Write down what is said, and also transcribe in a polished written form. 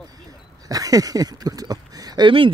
Tudom. Ő mindig.